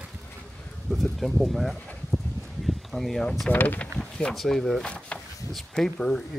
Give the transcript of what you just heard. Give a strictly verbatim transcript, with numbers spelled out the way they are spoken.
With a dimple mat on the outside. Can't say that this paper